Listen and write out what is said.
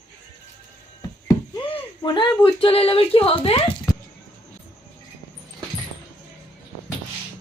মনে হয় ভূত চলে এলে, আবার কি হবে?